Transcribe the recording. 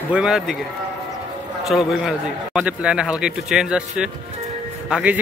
বইমেলার দিকে চলো, বইমেলার দিকে। আমাদের প্ল্যানে হালকা একটু চেঞ্জ আসছে। আগে যে